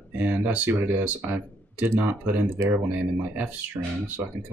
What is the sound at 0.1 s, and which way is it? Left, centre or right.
Speech, right.